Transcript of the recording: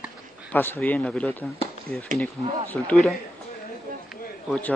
Pasa bien la pelota y define con soltura. 8.